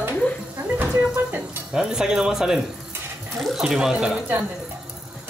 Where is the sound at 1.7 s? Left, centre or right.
Centre.